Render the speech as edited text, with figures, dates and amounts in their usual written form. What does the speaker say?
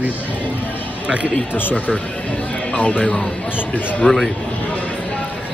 I could eat this sucker all day long. It's really.